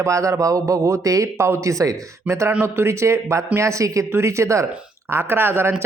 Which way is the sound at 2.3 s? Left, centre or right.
Right.